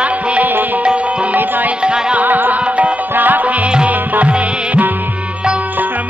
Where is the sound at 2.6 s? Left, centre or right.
Right.